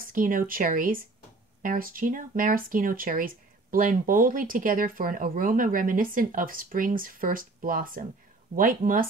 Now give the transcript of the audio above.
Maraschino cherries blend boldly together for an aroma reminiscent of spring's first blossom. White musk.